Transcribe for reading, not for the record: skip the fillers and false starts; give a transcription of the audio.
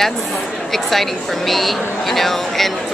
That's exciting for me, you know, and